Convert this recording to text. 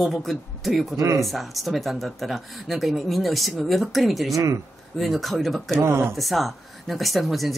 僕ということでさ、勤めたんだったら、なんか今みんな一生懸命上ばっかり見てるじゃん。上の顔色ばっかり伺ってさ、なんか下の方全然。